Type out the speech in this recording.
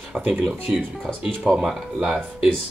I think in little cubes because each part of my life is